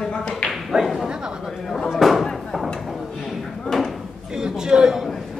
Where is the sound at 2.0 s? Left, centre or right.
Centre.